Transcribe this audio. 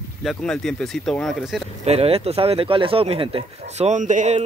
Ya con el tiempecito van a crecer. Pero estos, ¿saben de cuáles son, mi gente? Son de